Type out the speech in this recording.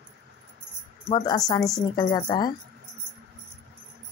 बहुत आसानी से निकल जाता है।